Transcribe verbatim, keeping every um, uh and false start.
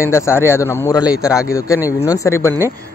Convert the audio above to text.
ಸಾರಿ, ಅದು ನಮ್ಮೂರಲ್ಲೇ ಈ ಥರ ಆಗಿದ್ದಕ್ಕೆ. ನೀವು ಇನ್ನೊಂದು ಸರಿ ಬನ್ನಿ.